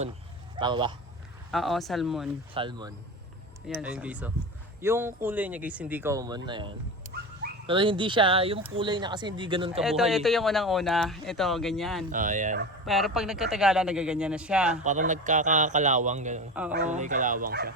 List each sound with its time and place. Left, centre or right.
0.6 s speech: centre
1.5 s speech: centre
2.6 s speech: centre
3.7 s speech: centre
9.8 s speech: centre
12.1 s a man's voice: right
12.8 s speech: centre
14.8 s a man's voice: right